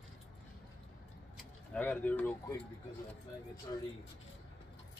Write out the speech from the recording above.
I gotta do it real quick because of the fact it's already.